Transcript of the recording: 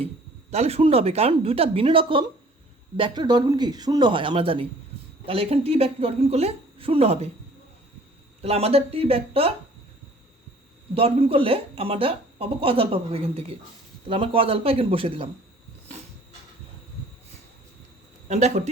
তাহলে শূন্য হবে, কারণ দুইটা ভিন্ন রকম ভেক্টর ডট গুণ কি শূন্য হয় আমরা জানি। তাহলে এখানে টি ভেক্টর ডট গুণ করলে শূন্য হবে। তাহলে আমাদের টি ভেক্টর ডট গুণ করলে আমরা পাবো কজ আলফা পাবো এখান থেকে। তাহলে আমরা কজ আলফা এখানে বসে দিলাম। দেখো।